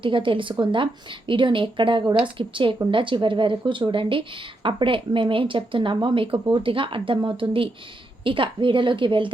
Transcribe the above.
పూర్తిగా తెలుసుకుందాం. వీడియోని ఎక్కడా కూడా స్కిప్ చేయకుండా చివరి వరకు చూడండి. అప్పుడే మేమేం చెప్తున్నామో మీకు పూర్తిగా అర్థమవుతుంది. ఇక వీడియోలోకి వెళ్తే.